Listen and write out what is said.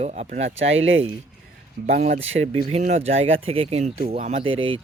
আপনারা চাইলেই বাংলাদেশের বিভিন্ন জায়গা থেকে কিন্তু আমাদের এই।